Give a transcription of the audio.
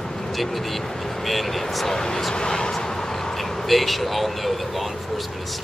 And dignity and humanity in solving these crimes. And they should all know that law enforcement is